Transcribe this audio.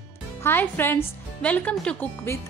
Hi friends, welcome to cook with